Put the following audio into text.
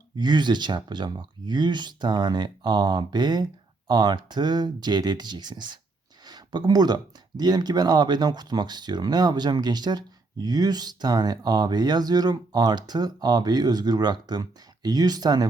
100 ile çarpacağım. Bak 100 tane AB artı CD diyeceksiniz. Bakın burada diyelim ki ben AB'den kurtulmak istiyorum. Ne yapacağım gençler? 100 tane AB yazıyorum artı AB'yi özgür bıraktım. 100 tane